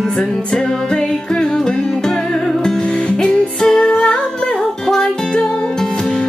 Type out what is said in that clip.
Until they grew and grew into a milk-white doll.